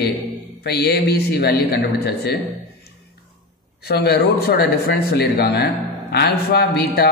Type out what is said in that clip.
இப்போ ABC value கண்டுபிடிச்சாச்சு. So அங்கே ரூட்ஸோட டிஃப்ரென்ஸ் சொல்லியிருக்காங்க. Alpha beta.